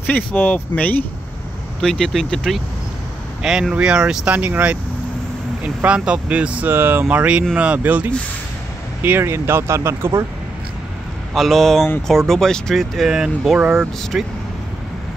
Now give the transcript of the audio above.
5th of May 2023, and we are standing right in front of this marine building here in downtown Vancouver along Cordova Street and Burrard Street.